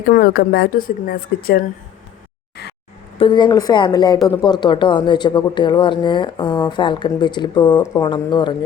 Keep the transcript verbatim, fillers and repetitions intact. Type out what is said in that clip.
Welcome back to Signa's Kitchen. ഇപ്പോൾ ഇത് ഞങ്ങൾ ഫാമിലി ആയിട്ടൊന്ന് പുറത്തോട്ട് പോകാമെന്ന് വെച്ചപ്പോൾ കുട്ടികൾ പറഞ്ഞ് ഫാൽക്കൺ ബീച്ചിൽ പോ പോകണം എന്ന് പറഞ്ഞു.